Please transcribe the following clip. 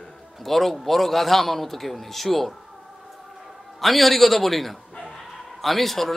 বড় বড় গাধা আমার মতো কেউ নেই, শিওর। আমি হরিকথা বলি না, আমি সরল।